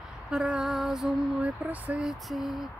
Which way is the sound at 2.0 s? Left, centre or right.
Centre.